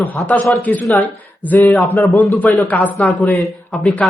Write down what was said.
হতাশ হওয়ার কিছু নাই যে আপনার বন্ধু পাইলো কাজ না করে আপনি কাজ।